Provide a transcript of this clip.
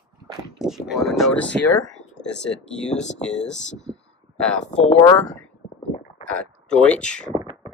What you want to notice here is it uses four Deutsch.